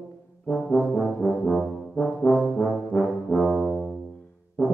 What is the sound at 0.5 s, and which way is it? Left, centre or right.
Brass instrument, centre.